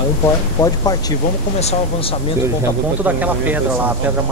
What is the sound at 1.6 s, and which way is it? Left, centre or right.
Speech, centre.